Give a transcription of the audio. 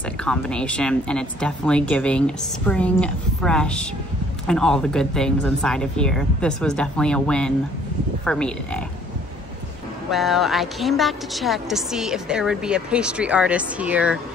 Combination, and it's definitely giving spring, fresh, and all the good things inside of here. This was definitely a win for me today. Well, I came back to check to see if there would be a pastry artist here.